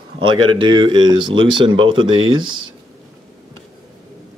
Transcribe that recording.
All I got to do is loosen both of these.